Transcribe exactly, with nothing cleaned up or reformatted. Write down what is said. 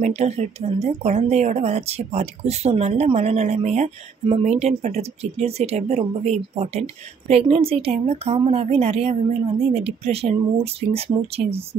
Mental health வந்து குழந்தையோட வளர்ச்சியை பாதிக்கும். ஸோ நல்ல மனநிலைமையை நம்ம மெயின்டைன் பண்ணுறது ப்ரெக்னென்சி டைமில் ரொம்பவே இம்பார்ட்டண்ட். ப்ரெக்னென்சி டைமில் காமனாகவே நிறையா விமன் வந்து இந்த depression, mood swings, mood changes.